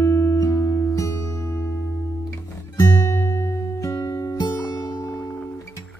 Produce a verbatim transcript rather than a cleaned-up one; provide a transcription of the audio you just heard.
(no speech)